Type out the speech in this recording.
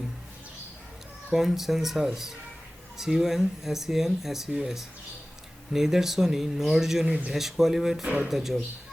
Consensus, CONSENSUS. Neither Sony nor Johnny dash qualified for the job.